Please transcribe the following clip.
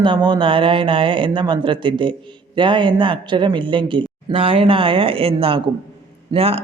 നമോ നാരായണായ എന്ന മന്ത്രത്തിന്റെ ര എന്ന അക്ഷരമില്ലെങ്കിൽ നായണായ എന്നാകും. ന.